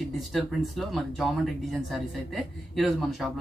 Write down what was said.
Digital ప్రింట్స్లో మరి geometric design saris అయితే ఈరోజు మన షాప్లో.